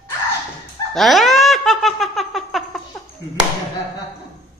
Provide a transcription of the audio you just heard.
(no speech)